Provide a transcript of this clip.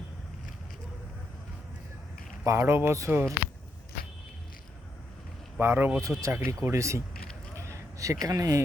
12 বছর চাকরি করেছি, সেখানে।